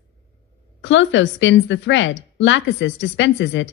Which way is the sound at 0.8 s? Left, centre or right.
Left.